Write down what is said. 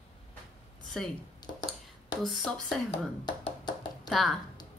Sei. Tô só observando. Tá.